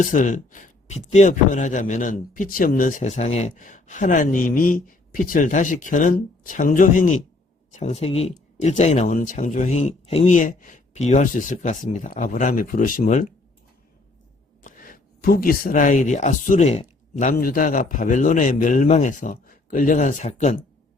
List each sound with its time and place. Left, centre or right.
0.0 s speech: left
14.6 s speech: left